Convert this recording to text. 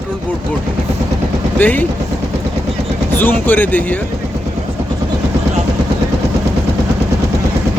Boat boat দেখি, zoom করে দেখি। হ্যাঁ।